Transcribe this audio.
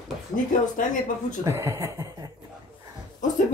Ника, остај ми ја папучата. Остај.